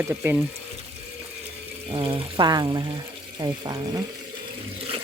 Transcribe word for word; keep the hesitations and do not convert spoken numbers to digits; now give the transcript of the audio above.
ก็จะเป็น เอ่อฟางนะคะใส่ฟางเนาะ